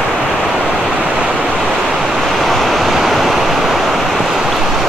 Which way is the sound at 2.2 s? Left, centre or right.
Centre.